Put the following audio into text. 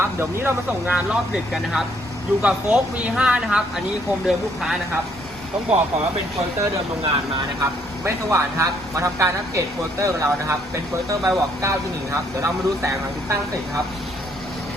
ครับเดี๋ยวนี้เรามาส่งงานรอบดึกกันนะครับ อยู่กับโฟล์ค V5 นะครับ อันนี้โคมเดิมลูกค้านะครับ ต้องบอกก่อนว่าเป็นโปรเจคเตอร์เดิมโรงงานมานะครับ ไม่สว่างครับ มาทำการอัปเกรดโปรเจคเตอร์ของเรานะครับ เป็นโปรเจคเตอร์ไบวอร์ก9.1ครับ เดี๋ยวเรามาดูแสงหลังติดตั้งเสร็จครับ